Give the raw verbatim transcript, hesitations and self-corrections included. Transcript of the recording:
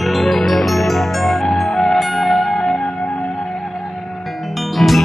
(no speech)